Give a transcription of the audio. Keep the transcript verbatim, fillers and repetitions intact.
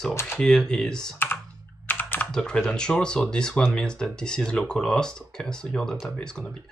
So here is the credential. So this one means that this is localhost. Okay, so your database is gonna be.